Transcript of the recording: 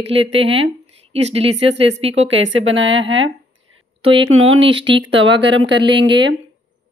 देख लेते हैं इस डिलीशियस रेसिपी को कैसे बनाया है। तो एक नॉन स्टिक तवा गरम कर लेंगे।